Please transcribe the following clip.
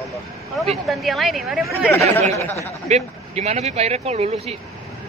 Kalau aku ganti yang lain nih, mana mana. Ya, boleh, boleh. Bib, gimana Bib akhirnya kok luluh sih?